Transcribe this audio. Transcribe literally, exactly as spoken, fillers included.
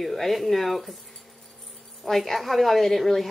I didn't know, because like at Hobby Lobby they didn't really